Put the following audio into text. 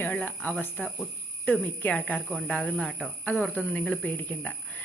അവസ്ഥ ഒട്ടുമിക്ക ആൾക്കാർക്കും ഉണ്ടാകുന്ന കേട്ടോ. അതോർത്തൊന്നും നിങ്ങൾ പേടിക്കണ്ട.